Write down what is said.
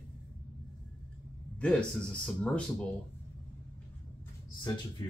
This is a submersible centrifuge.